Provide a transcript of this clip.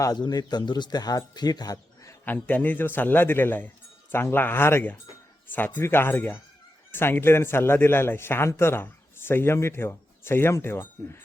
अजूनही तंदुरुस्त आहात, फिट आहात आणि त्यांनी जो सल्ला दिलेला आहे, चांगला आहार घ्या, सात्विक आहार घ्या सांगितले. त्यांनी सल्ला दिलेला आहे, शांत राहा, संयमी ठेवा, संयम ठेवा.